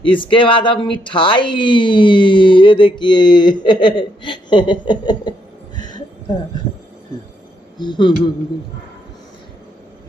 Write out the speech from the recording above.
इसके बाद अब मिठाई, ये देखिए।